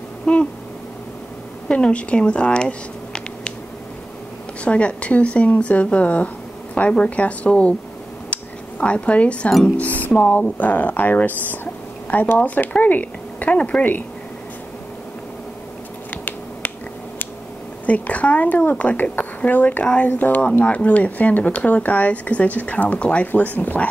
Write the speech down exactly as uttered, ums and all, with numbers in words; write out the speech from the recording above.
Hmm. Didn't know she came with eyes. So I got two things of uh, Faber-Castell eye putty, some small uh, iris eyeballs. They're pretty, kind of pretty. They kind of look like acrylic eyes though. I'm not really a fan of acrylic eyes because they just kind of look lifeless and plastic.